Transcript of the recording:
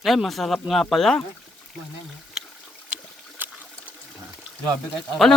Eh, masarap nga pala. Grabe kahit Ano?